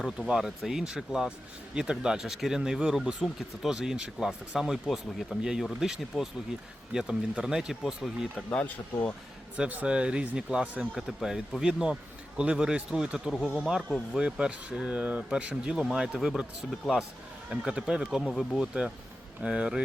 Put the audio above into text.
Агротовари — це інший клас і так далі. Шкіряні вироби, сумки — це теж інший клас. Так само і послуги. Там є юридичні послуги, є там в інтернеті послуги і так далі. То це все різні класи МКТП. Відповідно, коли ви реєструєте торгову марку, ви першим ділом маєте вибрати собі клас МКТП, в якому ви будете.